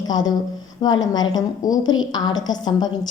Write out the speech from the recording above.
కాదు, వాళ్ళ మరణం ఊపిరి ఆడక సంభవించింది.